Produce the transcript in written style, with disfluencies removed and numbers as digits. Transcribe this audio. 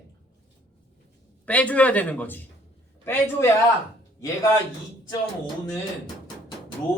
빼줘야 되는 거지. 빼줘야 얘가 2.5는 로.